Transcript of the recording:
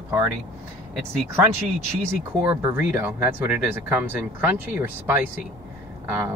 Party. It's the crunchy cheesy core burrito. That's what it is. It comes in crunchy or spicy.